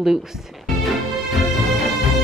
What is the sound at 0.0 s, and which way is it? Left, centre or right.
Speech, centre.